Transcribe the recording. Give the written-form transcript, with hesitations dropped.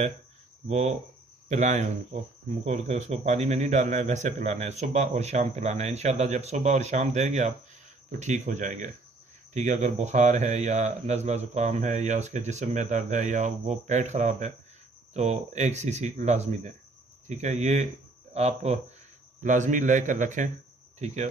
वो पिलाएं उनको, मुँह खोल कर उसको पानी में नहीं डालना है, वैसे पिलाना है, सुबह और शाम पिलाना है। इंशाअल्लाह जब सुबह और शाम देंगे आप तो ठीक हो जाएंगे, ठीक है। अगर बुखार है या नज़ला ज़ुकाम है या उसके जिस्म में दर्द है या वो पेट ख़राब है तो 1 cc लाजमी दें, ठीक है। ये आप लाजमी लेकर रखें, ठीक है।